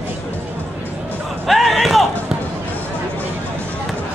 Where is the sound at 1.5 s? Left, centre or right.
Centre.